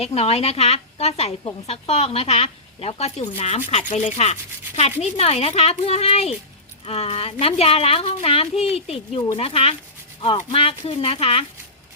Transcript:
ล็กน้อยนะคะ ก็ใส่ผงซักฟอกนะคะ แล้วก็จุ่มน้ำขัดไปเลยค่ะ ขัดนิดหน่อยนะคะ เพื่อให้ น้ำยาล้างห้องน้ำที่ติดอยู่นะคะ ออกมากขึ้นนะคะ